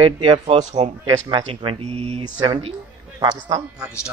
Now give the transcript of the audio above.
Played their first home test match in 2017, Pakistan.